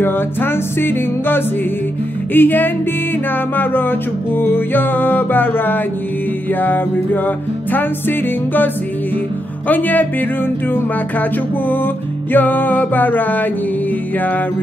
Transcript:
Tansi dị ngọzi, ihe ndị na-amarọ Chukwu yọbara anyị ya rịrịọ. Tansi dị ngọzi, onye biri ndụ maka Chukwu yọbara anyị ya.